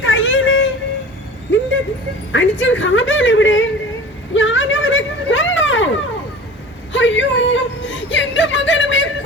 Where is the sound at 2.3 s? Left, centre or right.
Left.